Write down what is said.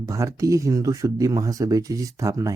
भारतीय हिंदू शुद्धी महासभेची जी स्थापना आहे.